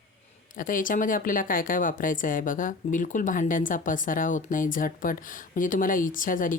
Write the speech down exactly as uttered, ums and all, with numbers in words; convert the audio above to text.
आता याच्यामध्ये आपल्याला काय काय वापरायचं आहे बघा. बिलकुल भांड्यांचा पसारा होत नाही, झटपट म्हणजे तुम्हाला इच्छा झाली.